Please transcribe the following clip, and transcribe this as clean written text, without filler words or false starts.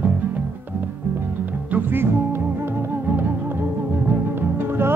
Tu figura.